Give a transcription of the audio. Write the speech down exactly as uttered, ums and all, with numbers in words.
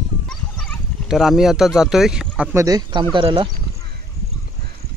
तर आम्ही आता जातोय आतमध्ये काम करायला.